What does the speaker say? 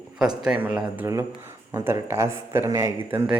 First ಟೈಮಲ್ಲ, ಅದರಲ್ಲೂ ಒಂಥರ task ಥರನೇ ಆಗಿತ್ತು. ಅಂದರೆ.